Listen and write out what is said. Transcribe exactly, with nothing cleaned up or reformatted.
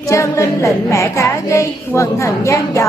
Chân linh lệnh mẹ khả ghi, quần thần gian dọ.